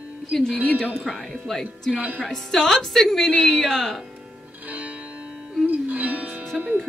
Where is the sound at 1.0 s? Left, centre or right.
Centre.